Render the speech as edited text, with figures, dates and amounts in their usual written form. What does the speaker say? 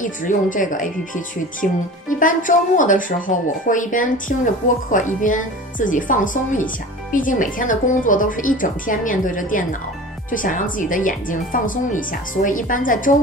一直用这个 APP 去听。一般周末的时候，我会一边听着播客，一边自己放松一下。毕竟每天的工作都是一整天面对着电脑，就想让自己的眼睛放松一下，所以一般在周